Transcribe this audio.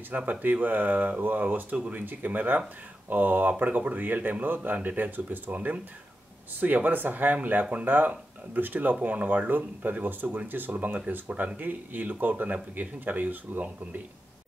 ప్రతి వస్తువు గురించి కెమెరా అప్పటికప్పుడు రియల్ టైంలో దాని డీటెయిల్స్ చూపిస్తుంది. సో ఎవరి సహాయం లేకుండా దృష్టి లోపం ఉన్న వాళ్ళు ప్రతి వస్తువు గురించి సులభంగా తెలుసుకోవడానికి ఈ లుకౌట్ అనే అప్లికేషన్ చాలా యూస్ఫుల్గా ఉంటుంది.